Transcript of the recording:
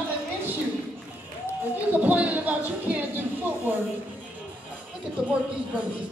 Issue. If you're complaining about you can't do footwork, look at the work these brothers is